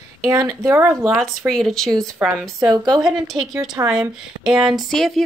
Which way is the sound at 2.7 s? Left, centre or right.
Centre.